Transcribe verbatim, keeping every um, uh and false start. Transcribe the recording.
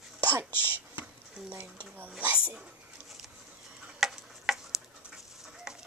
Punch. Learned you a lesson.